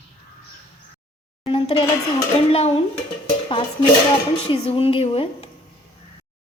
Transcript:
नंतर याला झाकण लावून 5 मिनिटं आपण शिजवून घेऊयात.